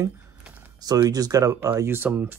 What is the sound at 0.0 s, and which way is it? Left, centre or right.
Speech, centre.